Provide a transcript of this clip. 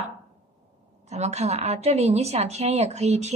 咱们看看啊，这里你想添也可以添。